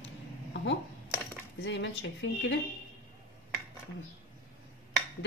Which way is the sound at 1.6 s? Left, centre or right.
Left.